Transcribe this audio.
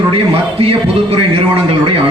மத்திய பொதுத்துறை நிறுவனங்களுடைய.